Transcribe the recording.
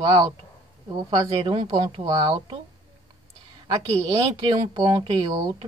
Alto, eu vou fazer um ponto alto. Aqui entre um ponto e outro.